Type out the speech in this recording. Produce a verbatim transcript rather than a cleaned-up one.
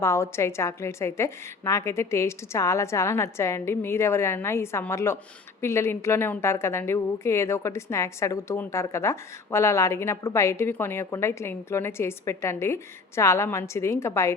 బాగా వచ్చాయి చాక్లెట్స్ అయితే. నాకైతే టేస్ట్ చాలా చాలా నచ్చాయండి. మీరు ఎవరైనా ఈ సమ్మర్లో పిల్లలు ఇంట్లోనే ఉంటారు కదండి, ఊరికే ఏదో ఒకటి స్నాక్స్ అడుగుతూ ఉంటారు కదా, వాళ్ళు అలా అడిగినప్పుడు బయటివి కొనియకుండా ఇట్లా ఇంట్లోనే చేసి పెట్టండి, చాలా మంచిది. ఇంకా బయట.